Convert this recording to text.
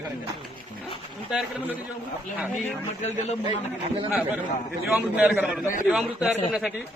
तुम्ही तयार केलं म्हणजे जीवामृत? मी मटेरियल दिलं. हा, बरोबर. जीवामृत तयार करा म्हणून. जीवामृत तयार करण्यासाठी.